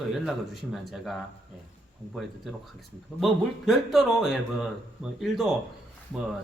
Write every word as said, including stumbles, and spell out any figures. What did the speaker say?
연락을 주시면 제가 예, 홍보해 드리도록 하겠습니다. 뭐 물, 별도로 예, 뭐, 뭐 일도 뭐.